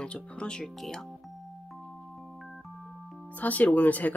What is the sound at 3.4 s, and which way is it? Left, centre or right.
Speech, left.